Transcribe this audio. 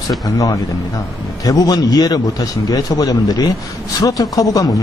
변경하게 됩니다. 대부분 이해를 못 하신 게 초보자분들이 throttle curve가 뭐냐.